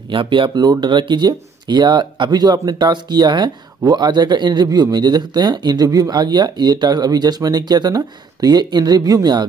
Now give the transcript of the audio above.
यहाँ पे आप लोड डाटा कीजिए, या अभी जो आपने टास्क किया है वो आ जाएगा इन रिव्यू में। ये देखते हैं इन रिव्यू में आ गया, ये टास्क अभी जस्ट मैंने किया था ना, तो ये इन रिव्यू में आ।